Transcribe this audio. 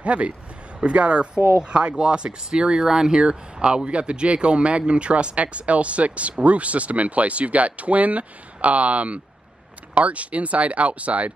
Heavy. We've got our full high gloss exterior on here. We've got the Jayco Magnum Truss XL6 roof system in place. You've got twin arched inside outside.